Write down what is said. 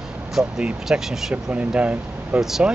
Got the protection strip running down both sides.